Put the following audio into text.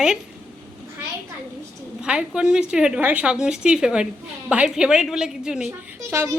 ভাইয়ের কালো মিষ্টি। ভাইয়ের কোন মিষ্টি ফেভারিট? ভাই সব মিষ্টিই ফেভারিট। ভাইয়ের ফেভারিট বলে কিছু নেই, সব।